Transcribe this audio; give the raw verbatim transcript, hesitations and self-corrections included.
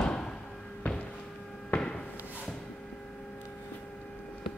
(no speech)